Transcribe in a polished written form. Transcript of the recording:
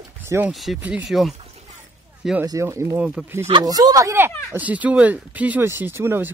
ꯁꯤ ꯌꯦꯡꯉꯨ, ꯁꯤ ꯐꯤꯁꯤ ꯌꯦꯡꯉꯨ꯫ ꯁꯤ ꯌꯦꯡꯉꯨ, ꯁꯤ ꯌꯦꯡꯉꯨ, ꯏꯃꯣ ꯐꯤꯁꯤ ꯌꯦꯡꯉꯨ꯫ ꯆꯨꯕꯒꯤꯅꯦ꯫ ꯑꯁꯤ ꯆꯨꯕ, ꯐꯤꯁꯨ ꯁꯤ ꯆꯨꯅꯕ꯫